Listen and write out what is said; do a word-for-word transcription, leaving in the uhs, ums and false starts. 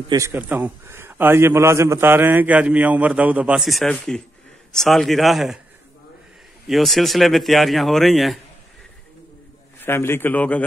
पेश करता हूँ। आज ये मुलाजिम बता रहे हैं कि आज मियाँ उमर दाऊद अब्बासी साहब की सालगिरह है। ये उस सिलसिले में तैयारियां हो रही हैं। फैमिली के लोग अगर।